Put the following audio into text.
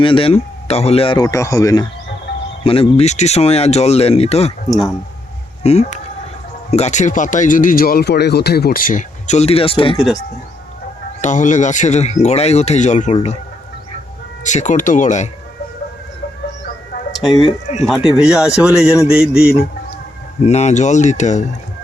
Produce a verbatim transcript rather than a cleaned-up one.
দেন তাহলে আর ওটা হবে না। মানে বৃষ্টির সময় আর জল দেননি তো? না না। হুম, গাছের পাতায় যদি জল পড়ে কোথায় পড়ছে? চলতি রাস্তায়? চলতি রাস্তায়। তাহলে গাছের গোড়ায় কোথায় জল পড়লো? শেকড় তো গোড়ায়। এই মাটি ভেজা আছে বলে এই জন্য দিই দিইনি। না, জল দিতে হবে।